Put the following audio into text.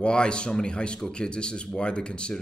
Why so many high school kids, this is widely considered.